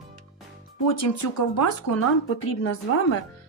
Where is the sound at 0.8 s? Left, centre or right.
Left.